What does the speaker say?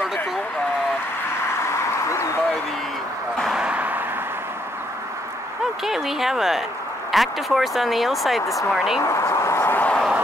Article written by the... Okay, we have an active horse on the hillside this morning.